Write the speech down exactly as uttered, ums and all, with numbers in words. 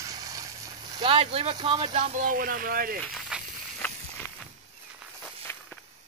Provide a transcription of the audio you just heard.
Guys, leave a comment down below when I'm riding.